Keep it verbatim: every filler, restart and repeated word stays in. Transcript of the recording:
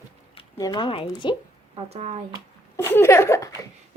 내 맘 알지? 맞아요.